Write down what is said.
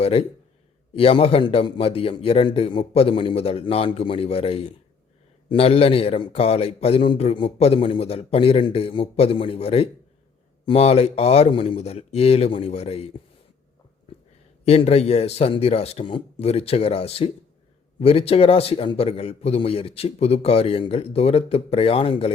வரை. யமகண்டம் மதியம் 2:30 மணி முதல் 4 மணி வரை. நல்ல நேரம் காலை 11:30 மணி முதல் 12:30 மணி வரை. மாலை 6 மணி முதல் 7 மணி வரை. இன்றைய சந்திராஷ்டமம் விருச்சக ராசி. விருச்சகராசி அன்பர்கள் புது முயற்சி, புது காரியங்கள், தூரத்து பிரயாணங்களை.